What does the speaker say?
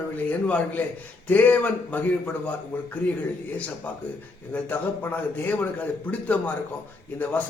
வாழ்விலே, என் வாழ்விலே தேவன் மகிமைப்படுவார். உங்கள் கிரியைகள் ஏசப்பாக்கு, எங்கள் தகப்பனாக தேவனுக்கு அது பிடித்தமா இருக்கும். இந்த வசனம்.